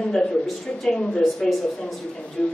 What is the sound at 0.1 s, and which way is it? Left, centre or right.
A woman's voice, centre.